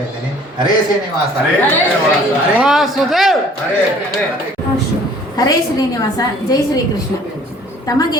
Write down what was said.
ಇದ್ದೀನಿ. ಹರೇ ಶ್ರೀನಿವಾಸ. ವಾಸುದೇವ್. ಹರೇ ಶ್ರೀನಿವಾಸ, ಜೈ ಶ್ರೀಕೃಷ್ಣ. ತಮಗೆ.